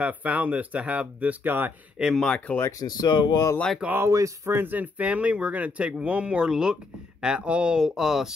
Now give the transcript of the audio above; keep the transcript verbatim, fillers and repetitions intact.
Have found this to have this guy in my collection. So uh, like always, friends and family, we're gonna take one more look at all uh,